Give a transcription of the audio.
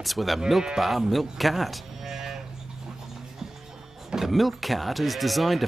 With a Milkbar milk cart. The milk cart is designed to